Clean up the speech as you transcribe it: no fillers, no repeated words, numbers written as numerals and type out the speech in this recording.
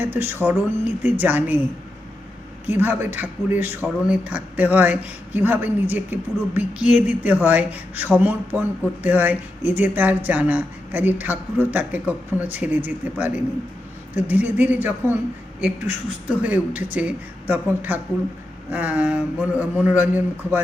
তো স্মরণ নিতে জানে, কিভাবে ঠাকুরের স্মরণে থাকতে হয়, কিভাবে নিজেকে পুরো বিকিয়ে দিতে হয়, সমর্পণ করতে হয়, এ যে তার জানা। কাজে ঠাকুরও তাকে কখনো ছেড়ে যেতে পারেনি। তো ধীরে ধীরে যখন একটু সুস্থ হয়ে উঠেছে, তখন ঠাকুর মনোরঞ্জন মুখোপাধ্যায়।